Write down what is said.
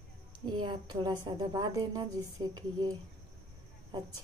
ये आप थोड़ा सा दबा देना जिससे कि ये अच्छे।